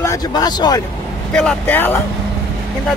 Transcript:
Lá de baixo, olha, pela tela, ainda.